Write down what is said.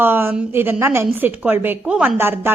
ಇದನ್ನ ನೆನೆಸಿಟ್ಕೊಳ್ಬೇಕು. ಒಂದು ಅರ್ಧ.